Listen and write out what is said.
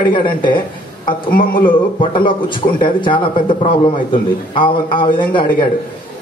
అడిగాడంటే ఆ తుమ్మములు పొట్టలో గుచ్చుకుంటే అది చాలా పెద్ద ప్రాబ్లం అవుతుంది. ఆ విధంగా అడిగాడు.